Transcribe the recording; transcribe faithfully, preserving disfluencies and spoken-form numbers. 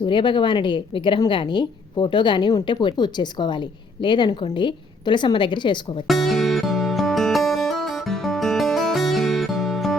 సూర్యభగవానుడి విగ్రహం కానీ ఫోటో కానీ ఉంటే పూజ చేసుకోవాలి. లేదనుకోండి తులసమ్మ దగ్గర చేసుకోవచ్చు.